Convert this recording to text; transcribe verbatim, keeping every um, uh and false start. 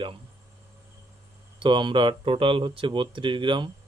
তো আমরা টোটাল হচ্ছে বত্রিশ গ্রাম।